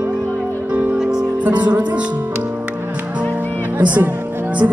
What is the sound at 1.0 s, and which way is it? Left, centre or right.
Music, centre.